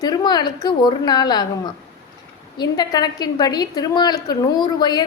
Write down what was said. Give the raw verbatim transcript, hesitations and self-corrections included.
திருமாலுக்கு ஒரு நாள் ஆகுமா. இந்த கணக்கின்படி திருமாலுக்கு நூறு வயது.